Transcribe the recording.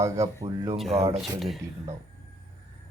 ആകെ പുല്ലും കാടൊക്കെ കെട്ടിയിട്ടുണ്ടാവും.